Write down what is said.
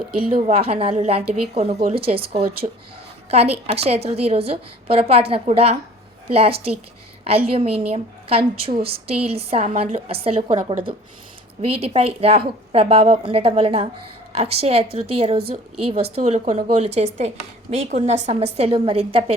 ఇల్లు, వాహనాలు లాంటివి కొనుగోలు చేసుకోవచ్చు. కానీ అక్షయ తృతీయ రోజు పొరపాటున కూడా ప్లాస్టిక్, అల్యూమినియం, కంచు, స్టీల్ సామాన్లు అస్సలు కొనకూడదు. వీటిపై రాహు ప్రభావం ఉండటం వలన అక్షయ తృతీయ రోజు ఈ వస్తువులు కొనుగోలు చేస్తే మీకున్న సమస్యలు మరింత.